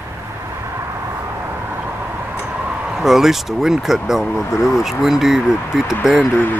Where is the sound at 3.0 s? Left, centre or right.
Centre.